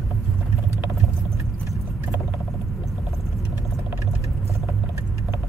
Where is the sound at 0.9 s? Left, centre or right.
Right.